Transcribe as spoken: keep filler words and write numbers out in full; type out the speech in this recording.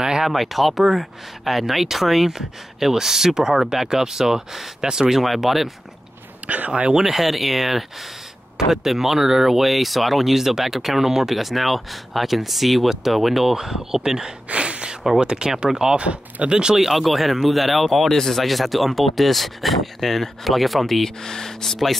I have my topper at nighttime. It was super hard to back up, so that's the reason why I bought it. I went ahead and put the monitor away so I don't use the backup camera no more, because now I can see with the window open or with the camper off. Eventually I'll go ahead and move that out. All this is I just have to unbolt this and then plug it from the splice.